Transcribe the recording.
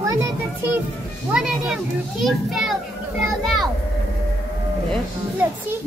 One of them teeth fell out. Yes. Look, see?